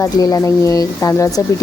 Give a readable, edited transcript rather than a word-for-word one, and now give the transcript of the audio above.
घातलेला नाही आहे, तांदळाचं पीठ.